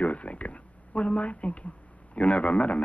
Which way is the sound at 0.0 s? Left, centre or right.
Left.